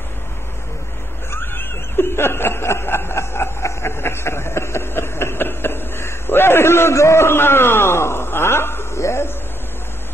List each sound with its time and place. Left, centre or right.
1.3 s snicker: left